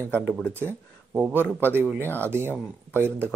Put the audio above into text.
கண்டுபிடிச்சி ஒவ்வொரு பதிவுலையும் அதையும் பகிர்ந்து.